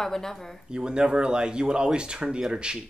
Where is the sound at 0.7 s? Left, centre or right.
Right.